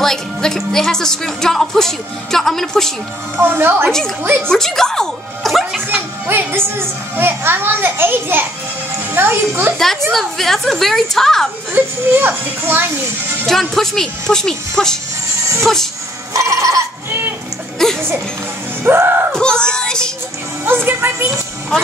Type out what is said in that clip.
Like, they has to scream. John, I'll push you. John, I'm gonna push you. Oh no, I just glitched. Where'd you go? Wait, this is... Wait, I'm on the A deck. No, you glitched me up. That's the very top. You glitched me up. Decline you. John, push me. Push me. Push. Push. Push. Let's get my pink.